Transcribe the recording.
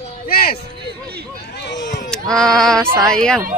Yes. Ah, sayang.